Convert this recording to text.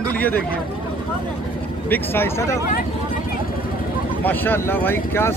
ये देखिए big size है माशाअल्लाह भाई, क्या।